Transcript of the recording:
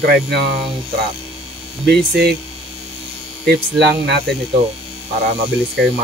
Drive ng truck. Basic tips lang natin ito para mabilis kayo.